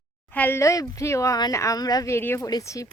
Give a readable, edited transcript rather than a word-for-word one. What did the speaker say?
Hello everyone, আমরা বেরিয়ে পড়েছি।